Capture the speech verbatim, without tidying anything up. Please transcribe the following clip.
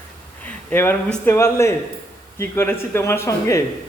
এবার বুঝতে পারলে কি করেছি তোমার সঙ্গে?